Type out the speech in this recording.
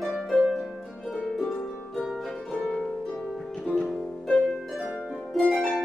(no speech)